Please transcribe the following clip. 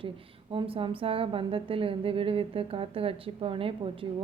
ஓம் சம்சார பந்தத்தில் இருந்து விடுவித்து காத்து ரட்சிப்பவனே போற்றி.